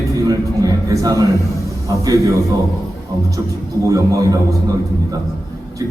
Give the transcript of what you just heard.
을 통해 대상을 받게 되어서 무척 기쁘고 영광이라고 생각이 듭니다.